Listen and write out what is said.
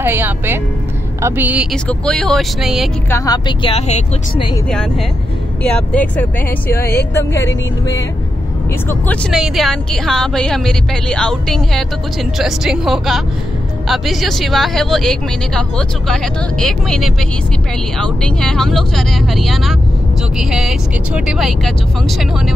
है यहाँ पे। अभी इसको कोई होश नहीं है कि कहाँ पे क्या है, कुछ नहीं ध्यान है। ये आप देख सकते हैं शिवा एकदम गहरी नींद में है, इसको कुछ नहीं ध्यान कि हाँ भाई मेरी पहली आउटिंग है तो कुछ इंटरेस्टिंग होगा। अभी जो शिवा है वो 1 महीने का हो चुका है, तो 1 महीने पे ही इसकी पहली आउटिंग है। हम लोग जा रहे हैं हरियाणा, जो कि है इसके छोटे भाई का जो फंक्शन होने।